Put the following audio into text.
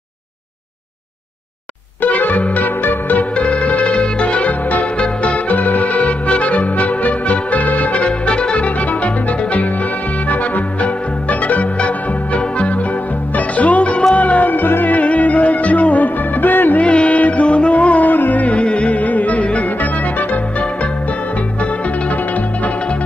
Su malandrinu e giuvini d'unuri.